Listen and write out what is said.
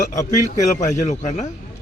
Appeal केलं पाहिजे लोकांना.